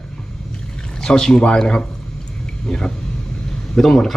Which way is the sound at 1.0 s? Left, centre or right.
Centre.